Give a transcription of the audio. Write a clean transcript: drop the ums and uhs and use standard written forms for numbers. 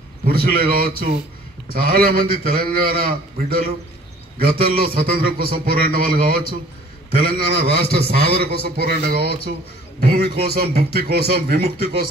పురుషులే కావచ్చు, చాలామంది తెలంగాణ బిడ్డలు గతంలో స్వతంత్రం కోసం పోరాడిన వాళ్ళు కావచ్చు, తెలంగాణ రాష్ట్ర సాధన కోసం పోరాడిన కావచ్చు, భూమి కోసం, భుక్తి కోసం, విముక్తి కోసం.